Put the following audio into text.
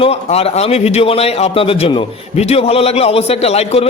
আর আমি ভিডিও বানাই আপনাদের জন্য। ভিডিও ভালো লাগলে অবশ্যই একটা লাইক করবেন।